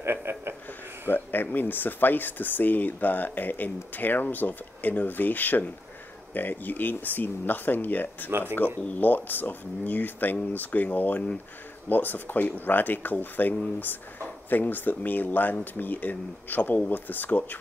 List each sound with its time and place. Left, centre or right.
0.0 s a sound: right
1.0 s speech: left
8.3 s speech: right
8.8 s speech: left